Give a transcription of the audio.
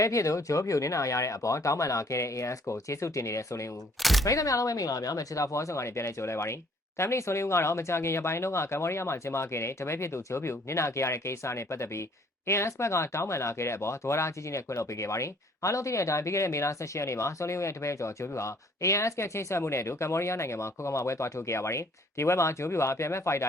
ဖြစ်သူဂျိုးဖြူနစ်နာရတဲ့အပေါ်တောင်းပန်လာခဲ့တဲ့ AS ကိုကျေးဇူးတင်နေတဲ့ဆိုလင်းဦး။ပရိသတ်များအားလုံးပဲမင်္ဂလာပါ။မန်ချက်စတာဖောဆွန်ကနေပြန်လည်ကြိုလိုက်ပါတယ်။တမ်မလီဆိုလင်းဦးကတော့မကြာခင်ရက်ပိုင်းတုန်းကကမ္ဘောဒီးယားမှာကျင်းပခဲ့တဲ့တပည့်ဖြစ်သူဂျိုးဖြူနစ်နာခဲ့ရတဲ့ကိစ္စနဲ့ပတ်သက်ပြီး AS ဘက်ကတောင်းပန်လာခဲ့တဲ့အပေါ်ဒေါ်လာကြီးကြီးနဲ့ခွင့်လွှတ်ပေးခဲ့ပါတယ်။အားလုံးသိတဲ့အတိုင်းပြီးခဲ့တဲ့မေလ18ရက်နေ့မှာဆိုလင်းဦးရဲ့တပည့်ကျော်ဂျိုးဖြူဟာ AS ကချိတ်ဆက်မှုနဲ့အတူကမ္ဘောဒီးယားနိုင်ငံမှာခွန်ကမပွဲသွားထိုးခဲ့ရပါတယ်။ဒီပွဲမှာဂျိုးဖြူဟာပြန်မဲ့ဖိုက်တာ